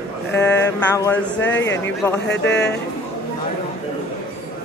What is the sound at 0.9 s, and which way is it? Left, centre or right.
Speech, centre.